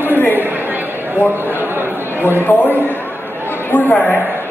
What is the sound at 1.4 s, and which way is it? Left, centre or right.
Speech, right.